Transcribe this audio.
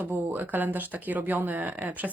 To był kalendarz taki robiony przez